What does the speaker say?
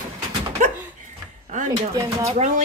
I'm done throwing.